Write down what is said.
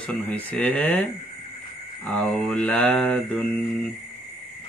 হৈছে আওলাদুন।